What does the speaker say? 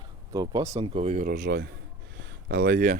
То пасинковий урожай, але є.